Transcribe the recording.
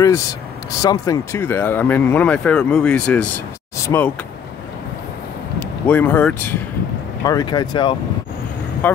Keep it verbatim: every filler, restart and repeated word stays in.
There is something to that. I mean, one of my favorite movies is Smoke. William Hurt, Harvey Keitel. Harvey